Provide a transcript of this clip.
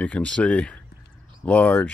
You can see large